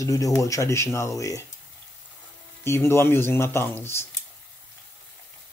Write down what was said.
To do the whole traditional way, even though I'm using my tongs.